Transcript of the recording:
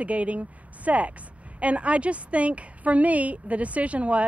Investigating sex. And I just think, for me, the decision was.